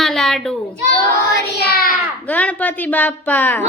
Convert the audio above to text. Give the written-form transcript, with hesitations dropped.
Laddu, Ganpati Bappa.